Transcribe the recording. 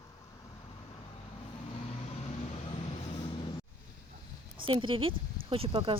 Всім привіт! Хочу показати.